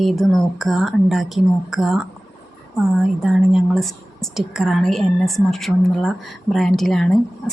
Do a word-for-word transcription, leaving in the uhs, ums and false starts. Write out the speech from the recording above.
ചെയ്ത് നോക്കുക, ഉണ്ടാക്കി നോക്കുക. ഇതാണ് ഞങ്ങൾ സ്റ്റിക്കറാണ്, N S mushroom എന്നുള്ള ബ്രാൻഡിലാണ്.